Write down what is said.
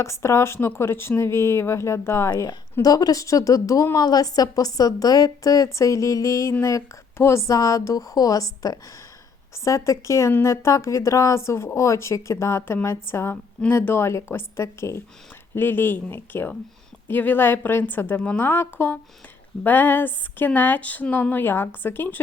Страшно коричневіє виглядає. Добре, що додумалася посадити цей лілійник позаду хости. Все-таки не так відразу в очі кидатиметься недолік ось такий лілійників. Ювілей принца де Монако безкінечно, ну як, закінчується.